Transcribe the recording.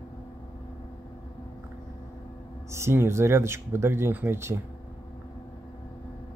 Синюю зарядочку бы, да, где-нибудь найти.